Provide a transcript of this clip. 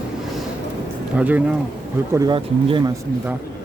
아주 그냥 볼거리가 굉장히 많습니다.